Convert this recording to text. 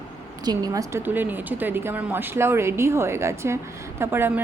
চিংড়ি মাছটা তুলে নিয়েছি। তো এদিকে আমার মশলাও রেডি হয়ে গেছে। তারপরে আমি